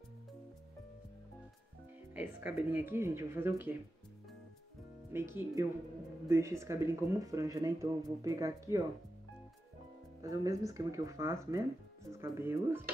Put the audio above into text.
Aí esse cabelinho aqui, gente, eu vou fazer o quê? Meio que eu deixo esse cabelinho como franja, né? Então eu vou pegar aqui, ó. Fazer o mesmo esquema que eu faço mesmo, esses cabelos.